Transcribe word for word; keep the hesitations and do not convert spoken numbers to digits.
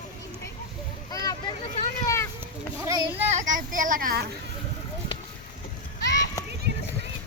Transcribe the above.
काय त्याला का?